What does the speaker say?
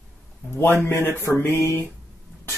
1 minute for me,